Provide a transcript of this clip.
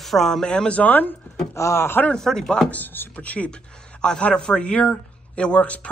From Amazon, 130 bucks, super cheap. I've had it for a year. It works.